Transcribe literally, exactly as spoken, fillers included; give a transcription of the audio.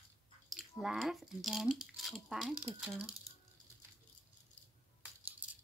Left and then go back with the.